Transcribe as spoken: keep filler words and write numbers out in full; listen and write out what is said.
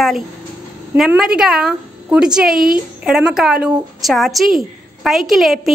నెమ్మదిగా కుడి చేయి ఎడమకాలు చాచి పైకి లేపి.